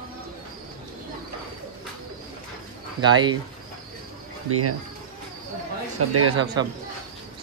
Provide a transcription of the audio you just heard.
गाय भी है, सब देखिए, सब।